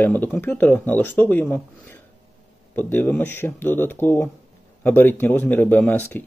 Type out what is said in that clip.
До комп'ютера, налаштовуємо, подивимося ще додатково габаритні розміри БМС.